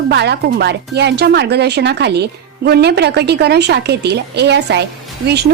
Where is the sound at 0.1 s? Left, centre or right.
Right.